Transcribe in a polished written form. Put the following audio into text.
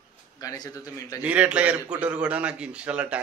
గణేష్ చతుర్థి మీ ఇంట్లో మీరు ఎట్లా జరుపుకుంటారు కూడా నాకు ఇన్స్టాలో ట్యాగ్.